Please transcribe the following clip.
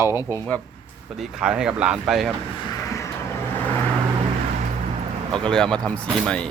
ของผมครับพอดีขายให้กับหลานไปครับ เราก็เลยเอามาทำสีใหม่